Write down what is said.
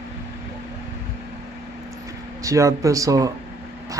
지 앞에서.